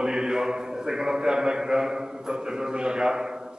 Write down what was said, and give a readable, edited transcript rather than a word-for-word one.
Galéria ezekben a termekben mutatja be az anyagát.